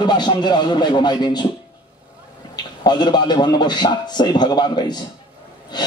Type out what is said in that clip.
हजुरबा सम्झेर हजुरलाई घुमाइदिन्छु। हजुरबाले भन्नुभयो साँच्चै भगवान रहेछ।